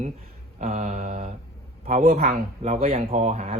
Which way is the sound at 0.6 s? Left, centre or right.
Right.